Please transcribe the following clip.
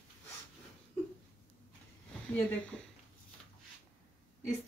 ये देखो इस।